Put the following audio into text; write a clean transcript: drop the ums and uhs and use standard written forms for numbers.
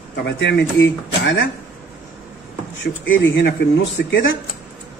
طب هتعمل إيه؟ تعالى شق لي هنا في النص كده.